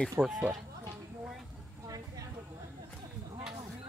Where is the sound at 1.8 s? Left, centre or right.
Right.